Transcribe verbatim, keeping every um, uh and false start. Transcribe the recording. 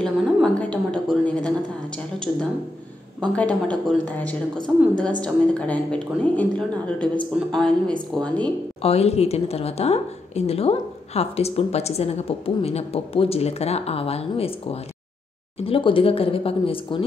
ఇలా మనం వంకాయ టమాటా కూరని ఏ విధంగా తయారు చేయాలో చూద్దాం. వంకాయ టమాటా కూరను తయారు చేయడం కోసం ముందుగా స్టవ్ మీద కడాయిని పెట్టుకొని ఇందులో నాలుగు టేబుల్ స్పూన్ ఆయిల్ని వేసుకోవాలి. ఆయిల్ హీట్ అయిన తర్వాత ఇందులో half tea spoon పచ్చిశనగపప్పు, మినప్పప్పు, జీలకర్ర, ఆవాలను వేసుకోవాలి. ఇందులో కొద్దిగా కరివేపాకును వేసుకొని.